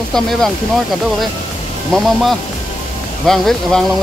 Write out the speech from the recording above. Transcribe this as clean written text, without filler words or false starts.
Sitame vangthu noi kadokave. Mama ma. Vangve, vang long.